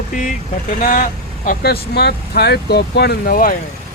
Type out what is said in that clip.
મોટી ઘટના, અકસ્માત થાય તો પણ નવાઈ નહીં.